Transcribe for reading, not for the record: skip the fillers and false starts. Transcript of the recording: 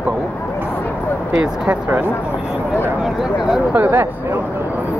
There's Catherine. Look at that.